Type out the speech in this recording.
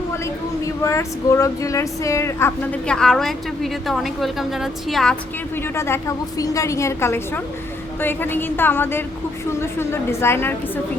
আলাইকুম ভিউয়ার্স, গৌরব জুয়েলার্সের আপনাদেরকে আরও একটা ভিডিওতে অনেক welcome জানাচ্ছি। আজকের ভিডিওটা দেখাবো ফিঙ্গারিংয়ের কালেকশন। তো এখানে কিন্তু আমাদের খুব সুন্দর সুন্দর ডিজাইনার কিছু।